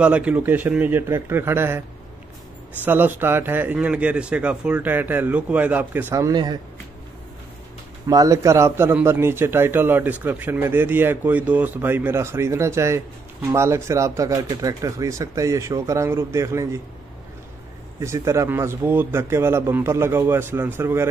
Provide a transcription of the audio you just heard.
वाला की लोकेशन में ये ट्रैक्टर खड़ा है। सेल्फ स्टार्ट है, इंजन गियर हिस्से का फुल टाइट है, लुक वाइज आपके सामने है। मालिक का राब्ता नंबर नीचे टाइटल और डिस्क्रिप्शन में दे दिया है। कोई दोस्त भाई मेरा ख़रीदना चाहे मालिक से राब्ता करके ट्रैक्टर ख़रीद सकता है। ये शो का रंग रूप देख लें जी। इसी तरह मजबूत धक्के वाला बम्पर लगा हुआ है, सलेंसर वगैरह।